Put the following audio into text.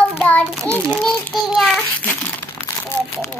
Dan ini tinggal.